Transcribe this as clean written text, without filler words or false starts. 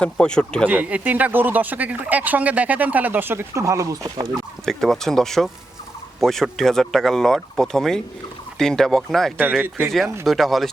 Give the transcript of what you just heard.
65,000। এই তিনটা গরু দর্শককে একটু একসঙ্গে দেখাতেন, তাহলে দর্শক একটু ভালো বুঝতে পারবে। দেখতে পাচ্ছেন দর্শক, 65,000 টাকার লট। প্রথমেই তিনটা বকনা, একটা রেড ফ্রিজিয়ান, দুইটা।